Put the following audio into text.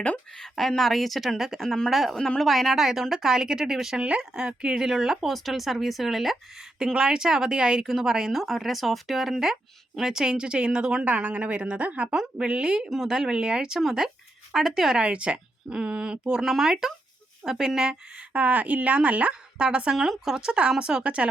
എന്നറിയിച്ചിട്ടുണ്ട്. നമ്മൾ വയനാടായതുകൊണ്ട് കാലിക്കറ്റ് ഡിവിഷനിൽ കീഴിലുള്ള പോസ്റ്റൽ സർവീസുകളിൽ തിങ്കളാഴ്ച അവധിയായിരിക്കും എന്ന് പറയുന്നു. അവരുടെ സോഫ്റ്റ്വെയറിന്റെ ചേഞ്ച് ചെയ്യുന്നത് കൊണ്ടാണ് അങ്ങനെ വരുന്നത്. അപ്പം വെള്ളിയാഴ്ച മുതൽ അടുത്ത ഒരാഴ്ച പൂർണ്ണമായിട്ടും പിന്നെ ഇല്ലയെന്നല്ല, തടസ്സങ്ങളും കുറച്ച് താമസമൊക്കെ.